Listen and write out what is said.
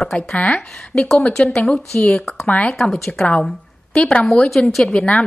ប្រកែកថានិគមជនទាំងនោះជាខ្មែរកម្ពុជាក្រោម។ ទី6 ជនជាតិវៀតណាម។